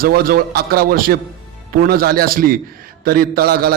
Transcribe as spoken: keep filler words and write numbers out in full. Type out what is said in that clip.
जवळजवळ अकरा वर्षे पूर्ण झाली असली तरी तळागाळा.